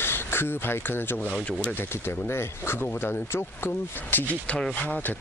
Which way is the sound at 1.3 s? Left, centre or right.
Left.